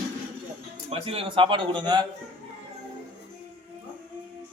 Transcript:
பசியில் இருக்க சாப்பாடு கொடுங்க.